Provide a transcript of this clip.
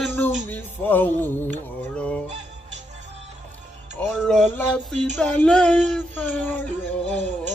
Inú mi fọ̀hún ọ̀rọ̀, ọ̀rọ̀ la fi dálé ìfẹ́ ọ̀rọ̀.